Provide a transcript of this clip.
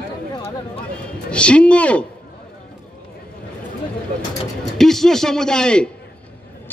सिङ्गो विश्व समुदाय।